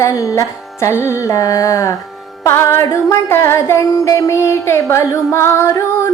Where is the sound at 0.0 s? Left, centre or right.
Left.